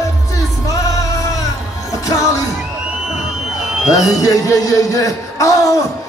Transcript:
Empty smile. I call it. Yeah. Oh.